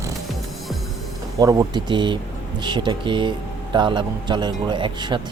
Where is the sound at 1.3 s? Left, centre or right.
Centre.